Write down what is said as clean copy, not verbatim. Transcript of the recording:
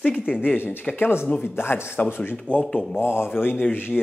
Tem que entender, gente, que aquelas novidades que estavam surgindo, o automóvel, a energia